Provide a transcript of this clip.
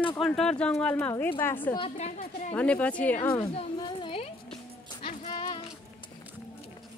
Contour जङ्गलमा हो कि बास भनेपछि।